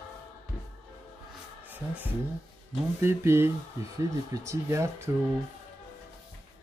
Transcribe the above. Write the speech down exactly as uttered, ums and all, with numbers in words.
Ça, c'est mon bébé qui fait des petits gâteaux.